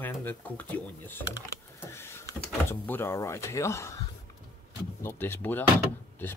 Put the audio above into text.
And cook the onions in. Got some butter right here. Not this Buddha, this.